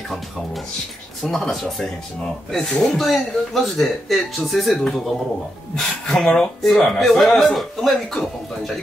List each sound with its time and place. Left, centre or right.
1.2 s speech: centre